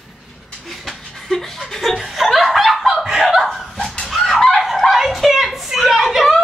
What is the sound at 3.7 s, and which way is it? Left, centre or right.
Chicken, centre.